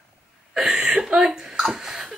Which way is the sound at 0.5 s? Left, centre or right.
Centre.